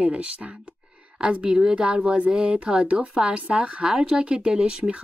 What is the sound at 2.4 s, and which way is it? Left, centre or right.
A woman's voice, right.